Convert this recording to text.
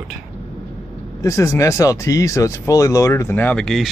This is an SLT, so it's fully loaded with a navigation.